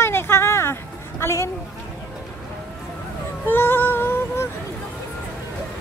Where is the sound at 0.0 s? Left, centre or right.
Left.